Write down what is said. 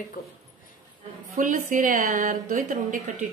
Full ಸೀರೆ ಹರಿದು ಈ ಥರ ಉಂಡೆ ಕಟ್ಟಿ.